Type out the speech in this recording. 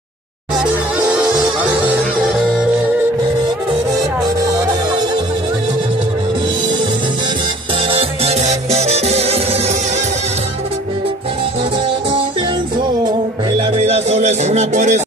Pienso que la vida solo es una, por eso.